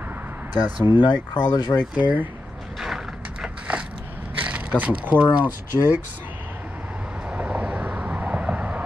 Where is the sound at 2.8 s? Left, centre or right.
Centre.